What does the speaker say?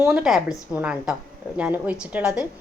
3 table സ്പൂണാണ് കേട്ടോ ഞാൻ ഒഴിച്ചിട്ടുള്ളത്.